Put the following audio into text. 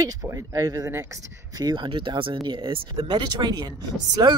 Which point, over the next few 100,000 years, the Mediterranean slowly